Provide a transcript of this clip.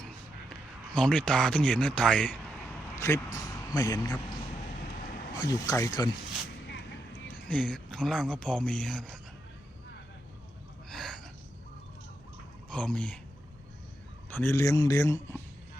มองด้วยตาถึงเห็นนะถ่าย คลิปไม่เห็นครับ เพราะอยู่ไกลเกิน นี่ข้างล่างก็พอมีครับ พอมี ตอนนี้เลี้ยง